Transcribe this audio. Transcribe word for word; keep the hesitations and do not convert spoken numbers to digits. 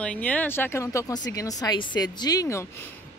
Manhã, já que eu não tô conseguindo sair cedinho.